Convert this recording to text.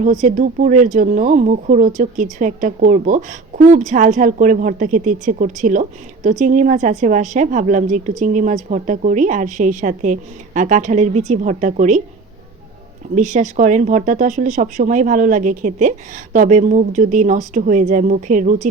হচ্ছে দুপুরের জন্য মুখরোচক কিছু একটা করব। খুব ঝাল ঝাল করে ভর্তা খেতে ইচ্ছে করছিল, তো চিংড়ি মাছ আছে বাসায়, ভাবলাম যে একটু চিংড়ি মাছ ভর্তা করি আর সেই সাথে কাঁঠালের বিচি ভর্তা করি। বিশ্বাস করেন, ভর্তা তো আসলে সবসময় ভালো লাগে খেতে, তবে মুখ যদি নষ্ট হয়ে যায়, মুখের রুচি।